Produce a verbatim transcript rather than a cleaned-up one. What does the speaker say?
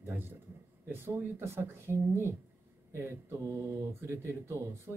大事だと思う。で、そういった作品に、えーっと、触れていると、そう